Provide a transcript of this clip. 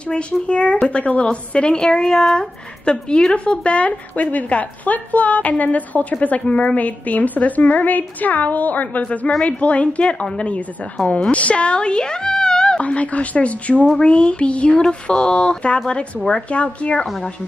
Situation here with like a little sitting area, the beautiful bed with, we've got flip-flop, and then this whole trip is like mermaid themed. So this mermaid towel, or what is this, mermaid blanket? Oh, I'm gonna use this at home. Shell, yeah! Oh my gosh, there's jewelry. Beautiful. Fabletics workout gear. Oh my gosh, I'm